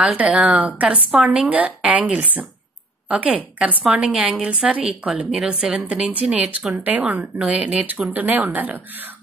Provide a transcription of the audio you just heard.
Corresponding angles. Okay, corresponding angles are equal. మీరు 7th నుంచి నేర్చుకుంటూనే ఉన్నారు.